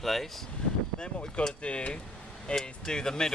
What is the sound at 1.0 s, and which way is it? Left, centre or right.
Speech, left.